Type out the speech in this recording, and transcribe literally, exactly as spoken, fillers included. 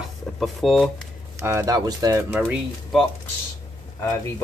Before, uh, that was the Marie box, uh, V.